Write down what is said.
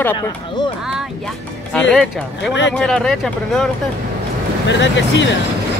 Trabajadora. Ah, ya. Sí, arrecha. Es una mujer arrecha, emprendedora usted. ¿Verdad que sí, verdad?